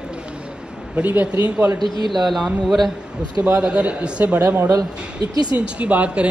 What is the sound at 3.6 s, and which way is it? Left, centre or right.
Speech, right.